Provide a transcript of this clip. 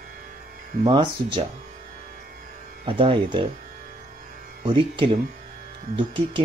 മാ സുജ, അതായത് ഒരിക്കലും.